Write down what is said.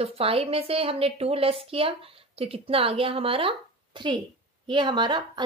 तो 5 में से हमने 2 लेस किया तो कितना आ गया हमारा 3। ये हमारा।